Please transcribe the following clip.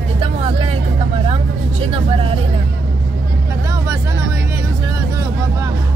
Estamos acá en el catamarán yendo para Arena. La estamos pasando muy bien, un saludo a todos los papás.